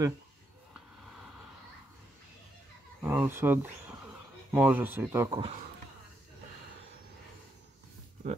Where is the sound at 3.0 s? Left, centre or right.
Centre.